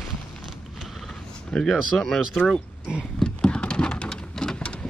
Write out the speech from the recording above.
He's got something in his throat.